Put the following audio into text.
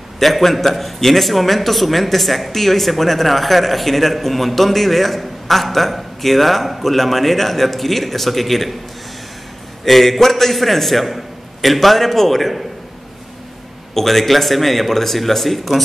¿Te das cuenta? Y en ese momento su mente se activa y se pone a trabajar, a generar un montón de ideas hasta que da con la manera de adquirir eso que quiere. Cuarta diferencia, el padre pobre, o de clase media por decirlo así,